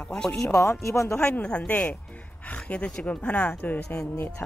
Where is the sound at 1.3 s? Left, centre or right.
Left.